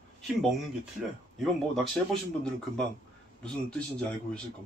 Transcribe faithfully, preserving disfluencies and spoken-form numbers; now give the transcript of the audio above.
힘 먹는 게 틀려요. 이건 뭐 낚시 해보신 분들은 금방 무슨 뜻인지 알고 계실 겁니다.